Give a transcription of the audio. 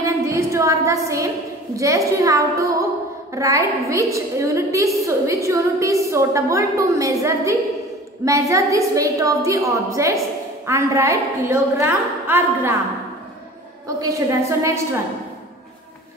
And these two are the same. Just you have to write which unit is suitable to measure this weight of the objects and write kilogram or gram. Okay children, so next one.